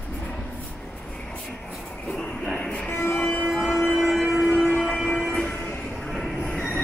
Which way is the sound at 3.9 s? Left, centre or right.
Centre.